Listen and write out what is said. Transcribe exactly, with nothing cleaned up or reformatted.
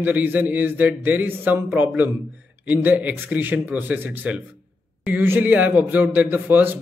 The reason is that there is some problem in the excretion process itself. Usually I have observed that the first